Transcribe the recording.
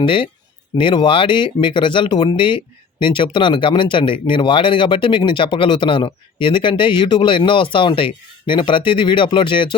నేను వాడి మీకు రిజల్ట్ ఉండి నేను చెప్తున్నాను, గమనించండి. నేను వాడాను కాబట్టి మీకు నేను చెప్పగలుగుతున్నాను. ఎందుకంటే యూట్యూబ్లో ఎన్నో వస్తూ ఉంటాయి. నేను ప్రతిదీ వీడియో అప్లోడ్ చేయొచ్చు.